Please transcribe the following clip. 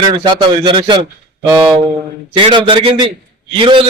2% reservation చేయడం జరిగింది. ఈ రోజు.